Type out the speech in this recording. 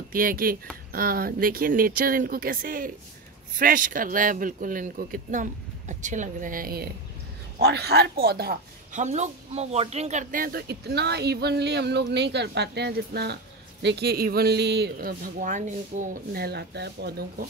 होती है कि देखिए नेचर इनको कैसे फ्रेश कर रहा है, बिल्कुल इनको कितना अच्छे लग रहे हैं ये। और हर पौधा हम लोग वाटरिंग करते हैं तो इतना इवनली हम लोग नहीं कर पाते हैं जितना देखिए इवनली भगवान इनको नहलाता है पौधों को।